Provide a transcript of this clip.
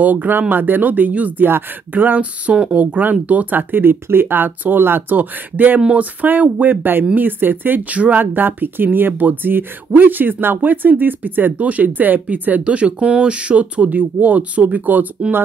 Or grandma, they no dey use their grandson or granddaughter take dey play at all at all. They must find way by means take drag that pikin near body, which is now waiting this Pete Edochie can't show to the world. So because una.